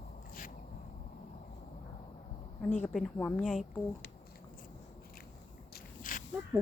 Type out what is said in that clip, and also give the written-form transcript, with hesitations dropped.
อันนี้ก็เป็นหัวใหญ่ปู แล้วปลูก